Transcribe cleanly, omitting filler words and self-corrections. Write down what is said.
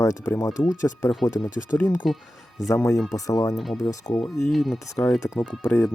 Приймати участь, переходите на цю сторінку за моїм посиланням обов'язково і натискаєте кнопку "Приєднатися".